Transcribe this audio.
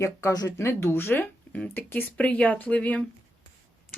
Як кажуть, не дуже такі сприятливі.